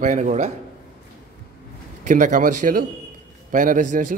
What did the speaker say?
పైన కూడా కింద కమర్షియల్, పైన రెసిడెన్షియల్.